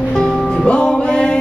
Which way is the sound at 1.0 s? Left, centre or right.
Centre.